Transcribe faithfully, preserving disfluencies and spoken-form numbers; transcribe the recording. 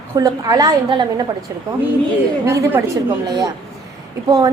ஹுலுக். அலா என்றால் நம்ம என்ன படிச்சிருக்கோம்? மீது படிச்சிருக்கோம் இல்லையா? இப்போ.